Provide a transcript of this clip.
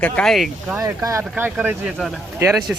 का काय? काय काय आता काय करायचं याचं? 1300.